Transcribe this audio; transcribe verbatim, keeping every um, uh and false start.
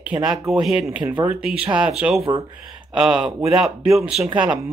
Can I go ahead and convert these hives over uh, without building some kind of